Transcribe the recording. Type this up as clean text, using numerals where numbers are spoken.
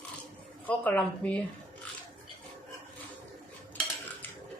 ก็กะหล่ำปี